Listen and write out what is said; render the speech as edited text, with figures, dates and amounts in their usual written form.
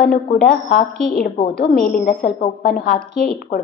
ಕೂಡ ಹಾಕಿ ಇಡ್ಬೋದು, ಮೇಲಿಂದ ಸ್ವಲ್ಪ ಉಪ್ಪನ್ನು ಹಾಕಿಯೇ ಇಟ್ಕೊಳ್ಬೇಕು.